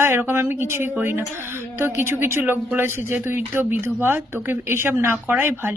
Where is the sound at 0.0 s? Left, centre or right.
Right.